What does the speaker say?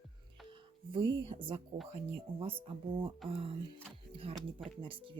Ви закохані, у вас або гарні партнерські.